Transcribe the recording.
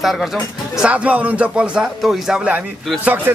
गर्छौँ। साथमा हुनुहुन्छ पल्सा, त्यो हिसाबले हामी सक्सेस।